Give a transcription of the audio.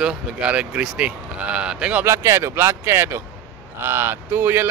Tu negara Greece ni. Ha, tengok belakang tu, belakang tu. Ha, tu ialah.